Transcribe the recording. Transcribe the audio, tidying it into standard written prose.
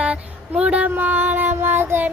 முடமான மகன்.